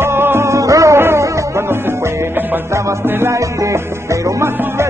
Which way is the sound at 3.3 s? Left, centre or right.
Right.